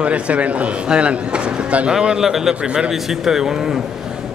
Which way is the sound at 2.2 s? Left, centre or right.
Centre.